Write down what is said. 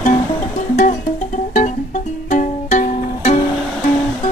(no speech)